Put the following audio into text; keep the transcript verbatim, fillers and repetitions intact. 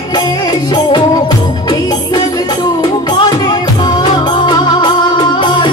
કેશો વિસલ તું કોને.